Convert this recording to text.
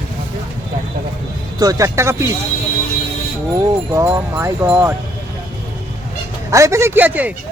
তো 4 টাকা পিস। ও মাই গড। আরে পেছনে কি আছে?